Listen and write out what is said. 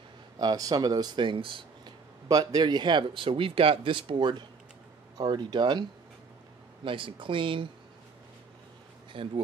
some of those things. But there you have it. So we've got this board already done, nice and clean, and we'll